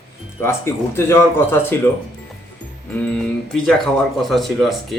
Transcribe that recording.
তো আজকে ঘুরতে যাওয়ার কথা ছিল, পিৎজা খাওয়ার কথা ছিল আজকে।